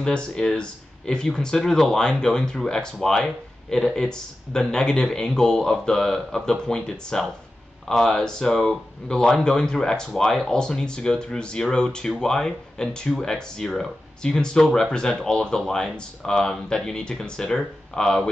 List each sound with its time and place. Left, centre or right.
0.0 s speech: centre